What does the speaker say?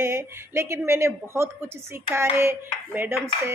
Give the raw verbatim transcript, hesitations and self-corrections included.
लेकिन मैंने बहुत कुछ सीखा है मैडम से।